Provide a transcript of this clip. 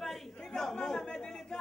K'i ka kuma lamɛn Delika.